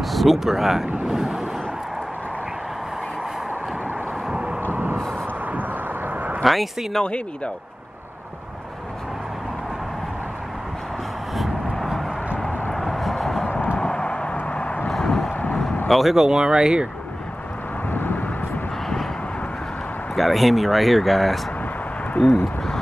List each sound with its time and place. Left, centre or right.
0.0 s speech: centre
1.0 s vehicle: centre
5.5 s vehicle: right
6.4 s speech: centre
11.3 s vehicle: centre
13.2 s a sound: centre
13.7 s vehicle: left
15.0 s vehicle: centre
15.9 s speech: centre
16.3 s speech: centre
17.9 s vehicle: left
20.2 s speech: centre